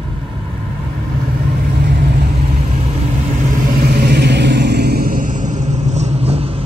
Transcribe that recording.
(no speech)